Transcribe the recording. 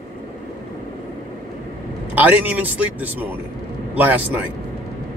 I didn't even sleep this morning, last night.